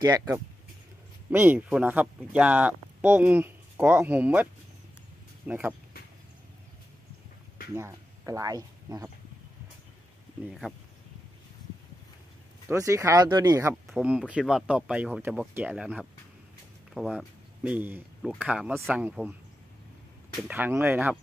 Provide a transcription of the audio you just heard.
แกะกับมีพู้นนะครับ หญ้าโป่งเกาะหุ้มหมดนะครับ หญ้ากะหลายนะครับ นี่ครับ ตัวสีขาวตัวนี้ครับ ผมคิดว่าต่อไปผมจะบ่แกะแล้วนะครับ เพราะว่ามีลูกค้ามาสั่งผมเป็นถังเลยนะครับ